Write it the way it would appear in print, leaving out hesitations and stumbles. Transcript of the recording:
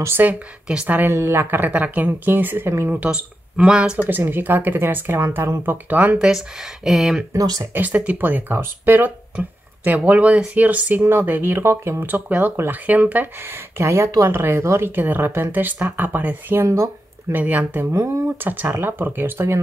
No sé, que estar en la carretera aquí en 15 minutos más, lo que significa que te tienes que levantar un poquito antes, no sé, este tipo de caos. Pero te vuelvo a decir, signo de Virgo, que mucho cuidado con la gente que hay a tu alrededor y que de repente está apareciendo mediante mucha charla, porque yo estoy viendo.